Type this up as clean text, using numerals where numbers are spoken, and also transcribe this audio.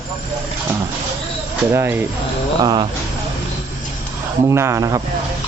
จะได้ มุ่งหน้านะครับ